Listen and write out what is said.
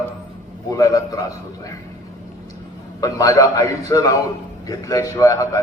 बोलायला त्रास होतोय, पण माझ्या आईचं नाव घेतल्याशिवाय हा.